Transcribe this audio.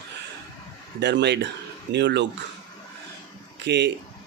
Termite new look K.